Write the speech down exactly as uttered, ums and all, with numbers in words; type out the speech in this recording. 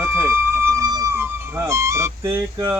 आहे. हा, प्रत्येक.